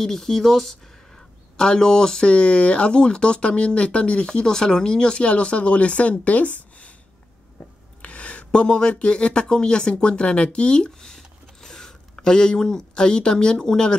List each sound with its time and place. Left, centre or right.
0.0 s speech: centre; by 6.9 s left
8.0 s a sound: left
8.5 s speech: left